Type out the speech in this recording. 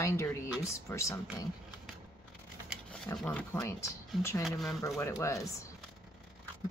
Binder to use for something at one point. I'm trying to remember what it was.